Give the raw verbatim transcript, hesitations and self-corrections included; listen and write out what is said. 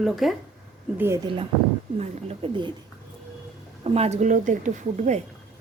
গুলোকে দিয়ে দিলাম, মাছগুলোকে দিয়ে দিই। মাছগুলোও তো একটু ফুটবে।